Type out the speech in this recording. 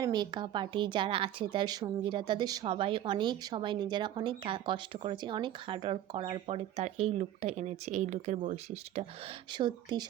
Makeup artist যারা আছে, তার সঙ্গীরা, তাদের সবাই অনেক, সবাই নিজেরা অনেক কষ্ট করেছে, অনেক হার্ডওয়ার্ক করার পরে তার এই লুকটা এনেছে। এই লুকের বৈশিষ্ট্যটা সত্যি।